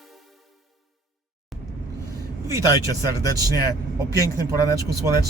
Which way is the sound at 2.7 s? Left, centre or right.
Centre.